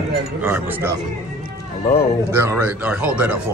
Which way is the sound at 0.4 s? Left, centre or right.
Centre.